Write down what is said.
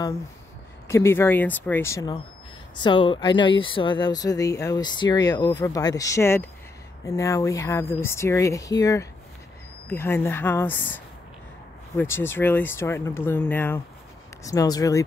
Can be very inspirational. So I know you saw those were the wisteria over by the shed, and now we have the wisteria here behind the house, which is really starting to bloom now. Smells really